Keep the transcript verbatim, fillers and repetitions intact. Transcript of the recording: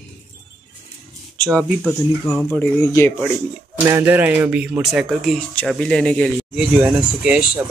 चाबी पता नहीं कहाँ पड़ी हुई, ये पड़ी हुई है। मैं अंदर आया हूँ अभी मोटरसाइकिल की चाबी लेने के लिए। ये जो है ना सुकेश।